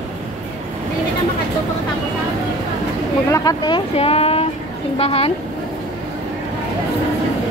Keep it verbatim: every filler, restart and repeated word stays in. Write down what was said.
Hindi kita makadto pagkatapos. Maglakat eh siya simbahan.